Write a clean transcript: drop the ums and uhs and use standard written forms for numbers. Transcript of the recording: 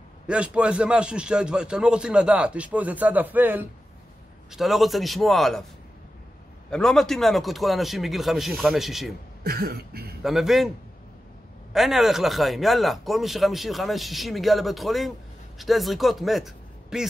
יש פה איזה משהו שאתם לא רוצים לדעת, יש פה איזה צד אפל שאתה לא רוצה לשמוע עליו. הם לא מתאים להם את כל האנשים מגיל 55-60. אתה מבין? אין ערך לחיים, יאללה, כל מי ש-55-60 הגיע לבית חולים, שתי זריקות, מת. פי.